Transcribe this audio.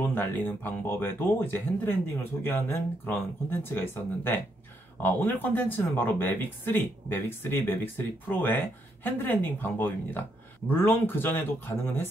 날리는 방법에도 이제 hand landing을 소개하는 그런 콘텐츠가 있었는데, 오늘 콘텐츠는 바로 매빅 3, 매빅 3, 매빅 3 프로의 hand landing 방법입니다. 물론 그전에도 가능은